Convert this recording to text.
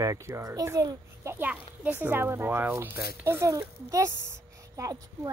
Backyard. Isn't yeah, this is our wild backyard. Isn't this, yeah, it's.